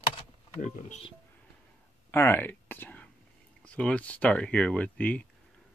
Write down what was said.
There it goes. Alright, so let's start here with the